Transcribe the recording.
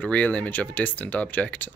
A real image of a distant object.